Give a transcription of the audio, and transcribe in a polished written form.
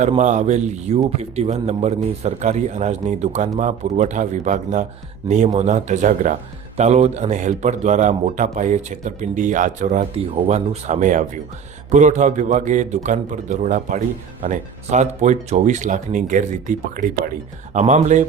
વિસ્તારમાં આવેલ U51 નંબરની સરકારી અનાજની દુકાનમાં પુરવઠા વિભાગના નિયમોના ધજાગરા. તાલોદ અને હેલ્પર દ્વારા મોટા પાયે છેતરપિંડી આચરાતી હોવાનું સામે આવ્યું. પુરવઠા વિભાગે દુકાન પર દરોડા પાડી અને 7.24 લાખની ગેરરીતિ પકડી પાડી. આ મામલે